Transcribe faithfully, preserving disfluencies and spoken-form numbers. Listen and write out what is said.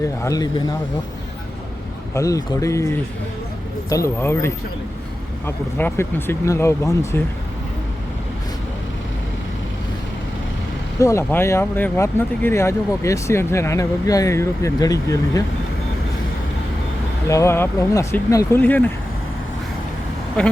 એ હાલની બેન આવે હો. હલ ઘડી તલુ આવડી. આપણું ટ્રાફિકનું સિગ્નલ હવે બંધ છે. તો ઓલા ભાઈ, આપણે એક વાત નથી કરી, આજુ કોઈક એશિયન છે ને આને કોઈક જો અહીંયા યુરોપિયન જડી ગયેલી છે. એટલે હવે આપણે હમણાં સિગ્નલ ખુલીએ ને.